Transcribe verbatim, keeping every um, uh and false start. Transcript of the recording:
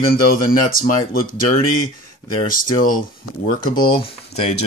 Even though the nuts might look dirty, they're still workable. They just